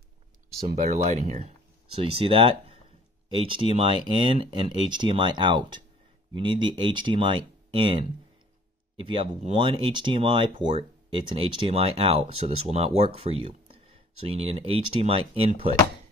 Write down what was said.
Some better lighting here. So you see that? HDMI in and HDMI out. You need the HDMI in. If you have one HDMI port, it's an HDMI out, so this will not work for you. So you need an HDMI input.